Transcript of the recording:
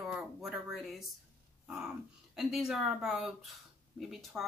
or whatever it is. And these are about maybe 12.